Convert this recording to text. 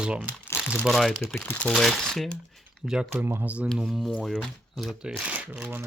Збирайте такі колекції. Дякую магазину Мою за те, що вони.